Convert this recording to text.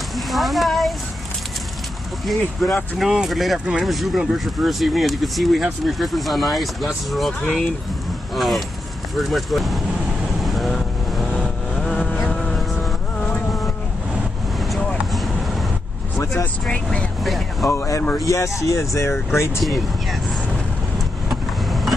Hi, guys. Okay, good afternoon, good late afternoon. My name is Ruben. I'm director for this evening. As you can see, we have some refreshments on ice. Glasses are all clean. Pretty much good. George. What's that? Straight man for him. Oh, Anne Marie. Yes, she is. They're a great team. Yes.